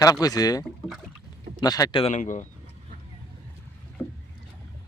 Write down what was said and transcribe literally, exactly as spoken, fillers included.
খারাপ কইছে না ষাটটা জানাবো।